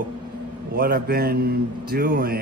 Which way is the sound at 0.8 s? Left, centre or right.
Right.